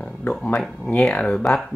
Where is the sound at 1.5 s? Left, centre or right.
Centre.